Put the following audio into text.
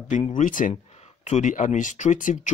Been written to the administrative.